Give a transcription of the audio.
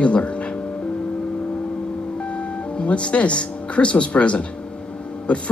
You learn. What's this? Christmas present. But